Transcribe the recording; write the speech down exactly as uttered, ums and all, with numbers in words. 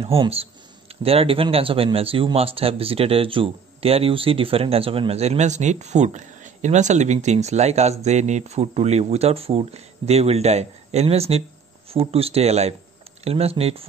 Homes. There are different kinds of animals. You must have visited a zoo. There you see different kinds of animals. Animals need food. Animals are living things. Like us, they need food to live. Without food, they will die. Animals need food to stay alive. Animals need